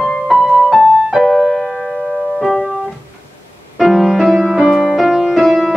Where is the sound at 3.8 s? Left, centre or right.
Centre.